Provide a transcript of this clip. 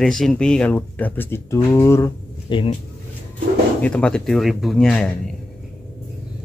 Beresin Pi kalau udah habis tidur. Ini tempat tidur ibunya ya ini.